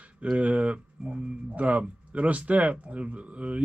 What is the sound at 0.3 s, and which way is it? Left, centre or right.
Speech, right.